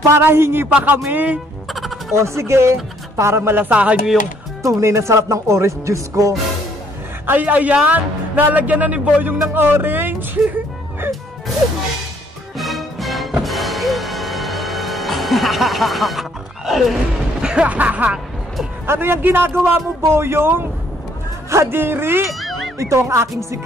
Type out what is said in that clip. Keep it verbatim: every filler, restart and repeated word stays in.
Para hingi pa kami. O sige, para malasahan niyo yung tunay na sarap ng orange juice ko. Ay, ayan! Lalagyan na ni Boyong ng orange. Ano yung ginagawa mo, Boyong? Hadiri! Ito ang aking sikreto.